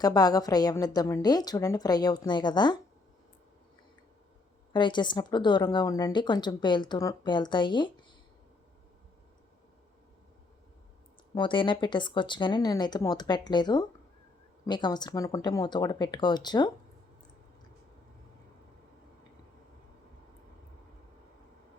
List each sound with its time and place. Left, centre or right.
0.0 s a woman's voice: centre
4.7 s a woman's voice: centre
11.3 s a woman's voice: centre